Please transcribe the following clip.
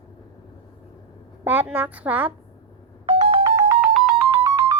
แป๊บนะครับ